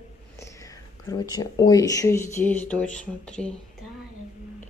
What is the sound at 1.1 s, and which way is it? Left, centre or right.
Speech, centre.